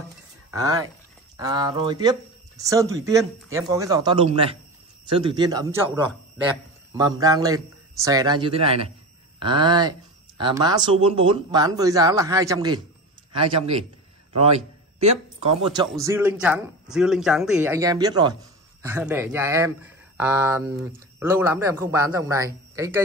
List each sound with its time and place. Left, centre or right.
0.5 s a man's voice: centre
15.0 s a man's voice: right